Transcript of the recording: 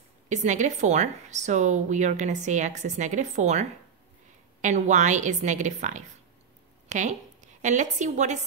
Is negative 4, so we are going to say x is negative 4 and y is negative 5, okay? And let's see what is